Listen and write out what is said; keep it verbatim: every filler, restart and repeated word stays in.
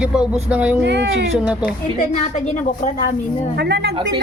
Paubos na ngayong season na to. Internet na din nagukran amin. Ala, nagpin.